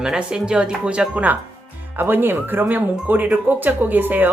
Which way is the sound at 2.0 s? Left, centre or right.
Right.